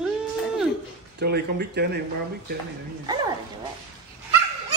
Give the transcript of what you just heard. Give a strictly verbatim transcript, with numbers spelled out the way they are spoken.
Jolie không biết chơi này, ba biết chơi này nữa nha. I know how to do it.